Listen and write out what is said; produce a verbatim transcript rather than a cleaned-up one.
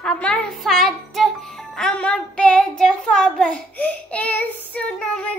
আমার ফাট, আমার পেটে হবে। ইয়েসু নামে।